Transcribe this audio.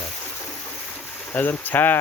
Ejam cha.